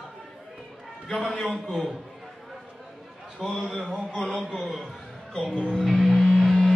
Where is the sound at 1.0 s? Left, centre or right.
Centre.